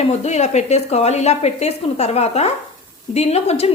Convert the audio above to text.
వద్దు, ఇలా పెట్టేసుకోవాలి. ఇలా పెట్టేసుకున్న తర్వాత దీనిలో కొంచెం